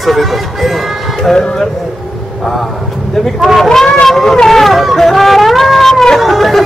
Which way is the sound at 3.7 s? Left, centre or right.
Centre.